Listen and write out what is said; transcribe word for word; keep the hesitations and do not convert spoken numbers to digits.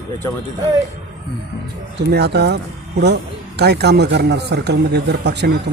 याच्यामध्ये झालं. तुम्ही आता पुढं काय कामं करणार सर्कलमध्ये जर पक्षाने?